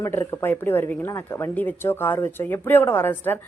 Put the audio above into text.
இருக்குப்பா, எப்படி வருவீங்கன்னா நான் வண்டி வச்சோ கார் வச்சோ எப்படியோ கூட வரேன் சிஸ்டர்.